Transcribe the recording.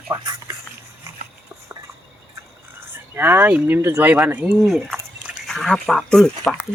હા, એમને એમ તો જોઈવા નહીં. હા, પાપડ પાપડ.